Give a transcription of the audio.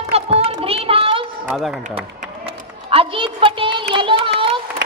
Kapoor green house. आधा घंटा। Ajit Patel yellow house.